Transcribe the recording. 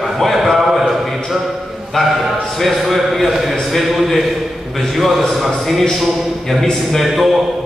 Moje pravo je da pričam, dakle, sve svoje prijatelje, sve ljude ubeđivao da se vakcinišu, jer mislim da je to